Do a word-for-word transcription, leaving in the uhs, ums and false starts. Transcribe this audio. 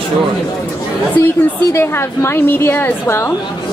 So you can see they have My Media as well.